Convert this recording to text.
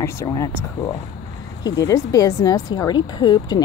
Nicer when it's cool. He did his business. He already pooped, and